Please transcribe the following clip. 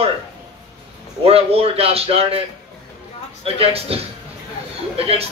We're at war, gosh darn it, against.